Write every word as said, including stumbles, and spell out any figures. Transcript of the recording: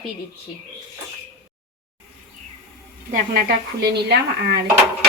দিচ্ছি। ঢাকনাটা খুলে নিলাম আর।